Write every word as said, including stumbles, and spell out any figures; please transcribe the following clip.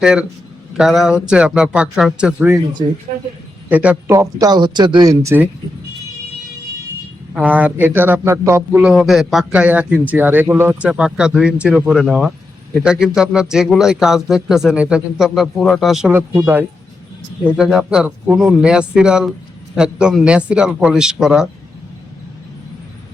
এর কারা হচ্ছে আপনার পাক্কা হচ্ছে দুই ইঞ্চি, এটা টপটা হচ্ছে দুই ইঞ্চি, আর এটার আপনার টপগুলো হবে পাক্কা এক ইঞ্চি, আর এগুলো হচ্ছে পাক্কা দুই ইঞ্চির উপরে নেওয়া। এটা কিন্তু আপনার যেগুলাই কাজ দেখতেছেন এটা কিন্তু আপনার পুরাটা আসলে খুদাই। এই জায়গায় আপনার কোনো ন্যাচারাল, একদম ন্যাচারাল পলিশ করা।